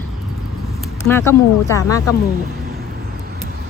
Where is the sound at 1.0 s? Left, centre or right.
Centre.